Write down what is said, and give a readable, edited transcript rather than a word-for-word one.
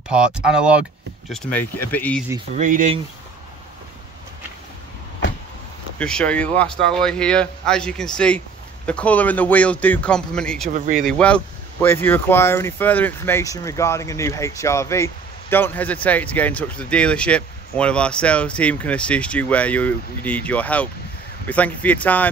Part analog, just to make it a bit easy for reading. Just show you the last alloy here. As you can see, the colour and the wheels do complement each other really well. But if you require any further information regarding a new HRV, don't hesitate to get in touch with the dealership. One of our sales team can assist you where you need your help. We thank you for your time.